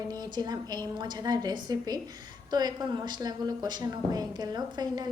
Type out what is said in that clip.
নিয়েছিলাম এই মজাদার রেসিপি। তো এখন মশলাগুলো কষানো হয়ে গেল। ফাইনালি।